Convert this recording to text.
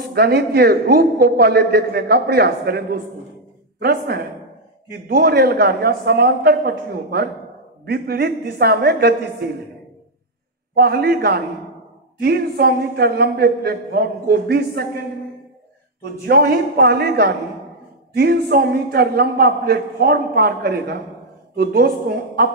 गणितीय रूप को पहले देखने का प्रयास करें। दोस्तों, प्रश्न है कि दो रेलगाड़ियां समांतर पटरियों पर विपरीत दिशा में गतिशील है। पहली गाड़ी 300 मीटर लंबे प्लेटफॉर्म को 20 सेकंड में, तो ज्यों ही पहली गाड़ी 300 मीटर लंबा प्लेटफॉर्म पार करेगा तो दोस्तों।